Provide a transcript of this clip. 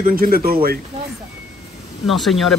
Un chin de todo ahí. No, señores.